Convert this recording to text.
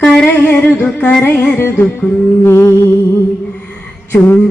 കരയരുതു കരയരുതു കുഞ്ഞേ.